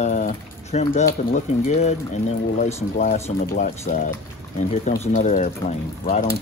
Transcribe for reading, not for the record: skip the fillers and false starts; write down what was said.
Trimmed up and looking good, and then we'll lay some glass on the black side. And here comes another airplane right on.